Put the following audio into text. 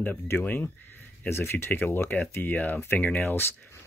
End up doing is if you take a look at the fingernails,